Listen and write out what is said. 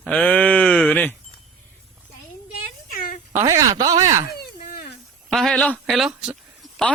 เออ นี่ ใจเย็นๆ ก่ะ เอาให้ก่ะ ต้องให้อ่ะ เอาให้แล้ว ให้แล้ว ต้อง